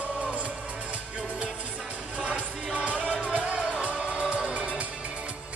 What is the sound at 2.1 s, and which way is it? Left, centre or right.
Music, right.